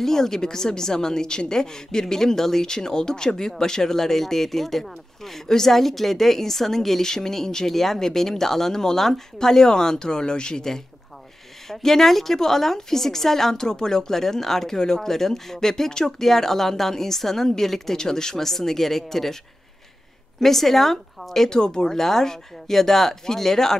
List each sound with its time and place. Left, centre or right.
0.0 s a woman's voice: centre
11.7 s a woman's voice: centre
16.1 s a woman's voice: centre
20.3 s a woman's voice: centre
21.5 s speech: left
21.9 s a woman's voice: centre